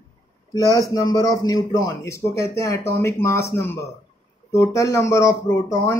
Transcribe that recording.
plus number of neutron, इसको कहते हैं atomic mass number. Total number of proton.